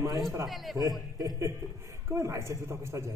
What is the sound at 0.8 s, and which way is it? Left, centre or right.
Speech, right.